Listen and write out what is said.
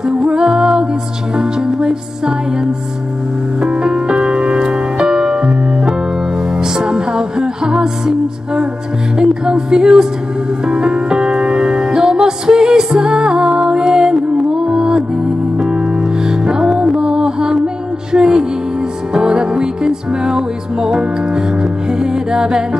The world is changing with science. Somehow her heart seems hurt and confused. No more sweet sound in the morning, no more humming trees. All that we can smell is smoke. We head up and